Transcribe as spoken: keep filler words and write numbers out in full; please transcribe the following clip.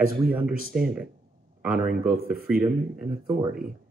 as we understand it, honoring both the freedom and authority.